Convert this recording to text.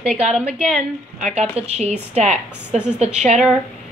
They got them again. I got the cheese stacks. This is the cheddar.